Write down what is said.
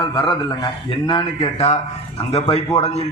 வர்றதில்லைங்க. என்னன்னு கேட்டால் அங்கே பைப்பு உடஞ்சிருச்சு.